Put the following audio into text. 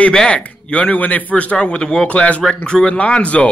Back. You know when they first started with the World Class Wreckin Cru and Lonzo.